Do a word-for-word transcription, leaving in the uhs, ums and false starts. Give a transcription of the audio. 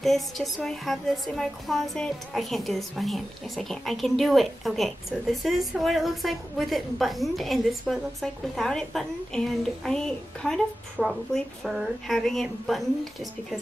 This just so I have this in my closet. I can't do this one hand. Yes, I can. I can do it. Okay, so this is what it looks like with it buttoned, and this is what it looks like without it buttoned. And I kind of probably prefer having it buttoned just because